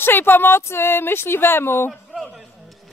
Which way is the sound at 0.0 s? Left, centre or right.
Left.